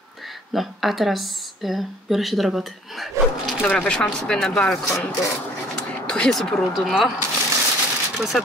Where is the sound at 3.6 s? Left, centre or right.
Centre.